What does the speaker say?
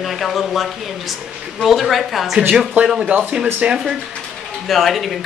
I got a little lucky and just rolled it right past her. Could you have played on the golf team at Stanford? No, I didn't even